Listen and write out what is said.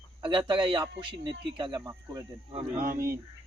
আল্লাহ তাআলা এই আপোষীর নেত্রীকে আল্লাহ মাফ করে দেন। আমিন।